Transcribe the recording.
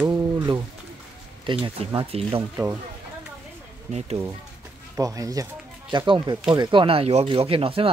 Lug tej nyuag txiv hmab txiv ntoo rau neb tus pog yog. Cas koj pog pem koj na yuav kiag no xwb mas.